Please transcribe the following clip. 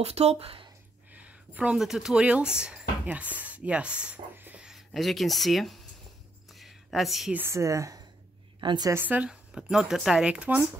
Off top from the tutorials. Yes, yes. As you can see, that's his ancestor, but not the direct one.